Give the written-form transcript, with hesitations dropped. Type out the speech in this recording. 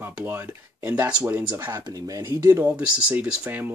my blood. And that's what ends up happening, man. He did all this to save his family.